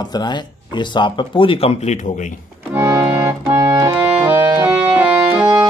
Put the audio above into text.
मात्राएं ये सा पे पूरी कंप्लीट हो गई।